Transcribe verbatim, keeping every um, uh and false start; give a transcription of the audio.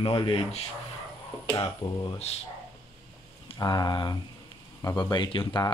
Knowledge. Tapos, ah, mababait yung tao.